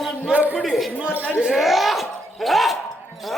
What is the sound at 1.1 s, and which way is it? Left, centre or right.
Speech, left.